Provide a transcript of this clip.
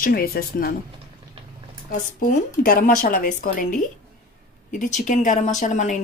వేసేస్తున్నాను. ఒక స్పూన్ గరం మసాలా వేసుకోవాలండి. ఇది చికెన్ గరం మసాలా మన.